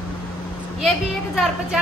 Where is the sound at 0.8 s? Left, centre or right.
Centre.